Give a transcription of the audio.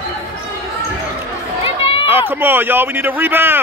Oh, come on, y'all. We need a rebound.